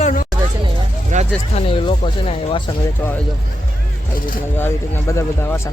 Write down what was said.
છે ને રાજસ્થાની લોકો છે ને એ વાસણ વેચવા આવે. જો આવી રીતના બધા બધા વાસણ.